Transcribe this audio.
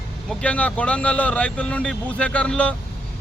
ముఖ్యంగా కొడంగల్లో రైతుల నుండి భూసేకరణలో.